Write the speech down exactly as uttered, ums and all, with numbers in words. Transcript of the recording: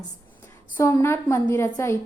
सोमनाथ मंदिराचा.